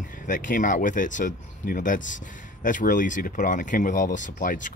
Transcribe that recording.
that came out with it. So, you know, that's real easy to put on. It came with all the supplied screws.